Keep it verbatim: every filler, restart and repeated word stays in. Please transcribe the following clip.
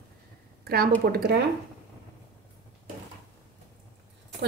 கிராம்பு போட்டுக்கிறேன்.